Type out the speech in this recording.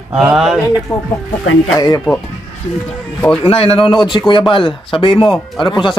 Kaya napupukpukan ka. Ay, iyo po. O, Nay, nanonood si Kuya Bal. Sabihin mo, ano po sasabihin?